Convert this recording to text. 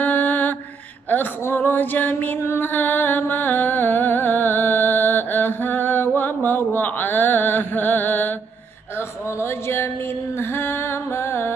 أخرج منها ماءها ومرعاها. أخرج منها.